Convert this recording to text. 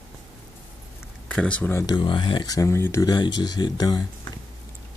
Cause that's what I do, I hacks, and when you do that, you just hit done.